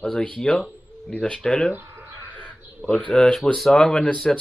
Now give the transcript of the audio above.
Also hier, an dieser Stelle. Und ich muss sagen, wenn es jetzt